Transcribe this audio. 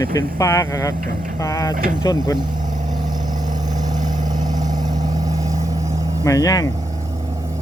เป็นป่าครับป่าชุมชนเพิ่น ไม้ย่าง